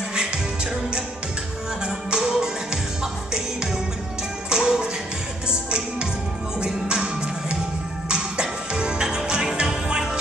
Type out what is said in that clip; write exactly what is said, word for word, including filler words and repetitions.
Turn up the collarbone, my favorite winter coat. This wind is blowing my mind. That's why I want.